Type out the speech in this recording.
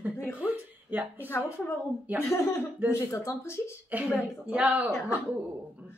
Doe je goed? Ja. Ik hou ook van waarom. Ja. Hoe zit dat dan precies? Hoe werkt dat dan? Ja, maar.